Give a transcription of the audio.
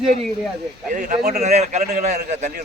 கிடையாது. இதுக்கு நம்மகிட்ட நிறைய கரண்டுகள்லாம் இருக்கா தள்ளி.